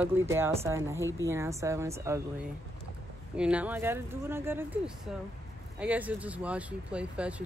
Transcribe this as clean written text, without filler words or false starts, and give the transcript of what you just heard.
Ugly day outside, and I hate being outside when it's ugly. You know, I gotta do what I gotta do, so I guess you'll just watch me play fetch.